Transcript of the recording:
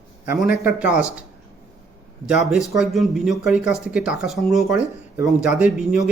এমন একটা ট্রাস্ট যা বেশ কয়েকজন বিনিয়োগকারীর কাছ থেকে টাকা সংগ্রহ করে এবং যাদের বিনিয়োগের।